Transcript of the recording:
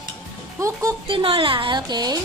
Who cooked tinola, okay?